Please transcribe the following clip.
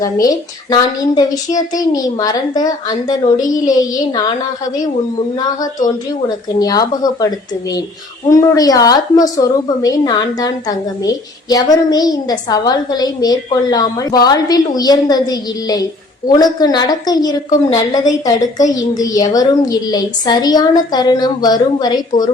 தங்கமே, நான் இந்த விஷயத்தை நீ மறந்த அந்த நொடியிலேயே நானாகவே உன் முன்னாக தோன்றி உனக்கு ஞாபகப்படுத்துவேன். உன்னுடைய ஆத்ம சொரூபமே நான் தான் தங்கமே. எவருமே இந்த சவால்களை மேற்கொள்ளாமல் வாழ்வில் உயர்ந்தது இல்லை. உனக்கு நடக்க இருக்கும் நல்லதை தடுக்க இங்கு எவரும் இல்லை. சரியான தருணம் வரும் வரை.